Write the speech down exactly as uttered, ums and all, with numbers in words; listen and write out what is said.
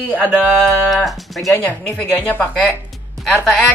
Ada V G A-nya. Ini V G A-nya pakai R T X.